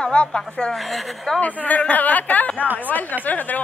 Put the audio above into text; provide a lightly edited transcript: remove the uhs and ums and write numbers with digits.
Una vaca, o sea, necesitamos una vaca. No, igual nosotros no tenemos.